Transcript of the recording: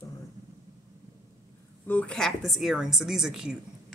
Little cactus earrings. So these are cute.